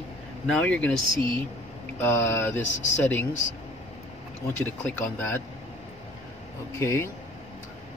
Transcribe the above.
Now you're gonna see this settings. I want you to click on that. Okay.